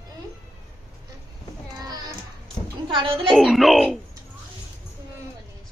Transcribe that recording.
ఇంకా.